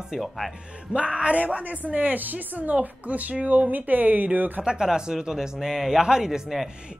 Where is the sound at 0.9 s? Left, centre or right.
Right.